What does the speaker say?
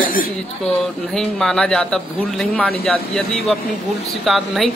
इस चीज़ को नहीं माना जाता, भूल नहीं मानी जाती। यदि वो अपनी भूल स्वीकार नहीं।